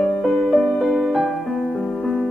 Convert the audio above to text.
(no speech)